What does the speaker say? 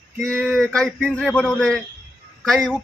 की काही पिंजरे बनवले, काही.